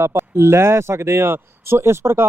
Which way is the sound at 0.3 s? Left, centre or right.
Right.